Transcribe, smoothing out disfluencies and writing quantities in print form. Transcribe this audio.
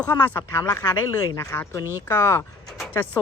เข้ามาสอบถามราคาได้เลยนะคะ ตัวนี้ก็จะ